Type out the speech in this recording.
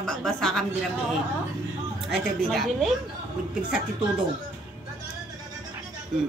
Basa kami dirabi eh. Ay, kaibigan. Madilim? Nagpigsa ti tudo.